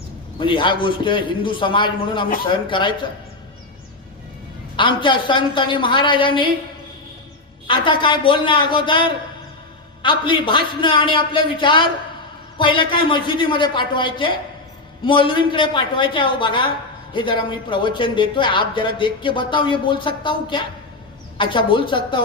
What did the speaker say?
म्हणजे ह्या गोष्ट हिंदू समाज म्हणून आम्ही सहन करायचं? आमच्या संत आणि महाराजांनी आता काय बोलण्या अगोदर आपली भाषणं आणि आपले विचार पहिले काय मशिदीमध्ये पाठवायचे, मौलवींकडे पाठवायचे. अहो बघा, हे जरा मी प्रवचन देतोय, आप जरा देख के बताओ, ये बोल सकता हूँ क्या? अच्छा, बोल सकता.